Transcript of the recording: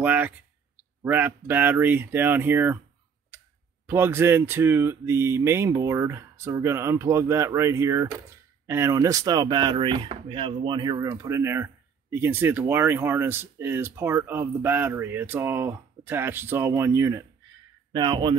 Black wrap battery down here plugs into the main board, so we're going to unplug that right here. And on this style battery, we have the one here we're going to put in there. You can see that the wiring harness is part of the battery. It's all attached, it's all one unit. Now on the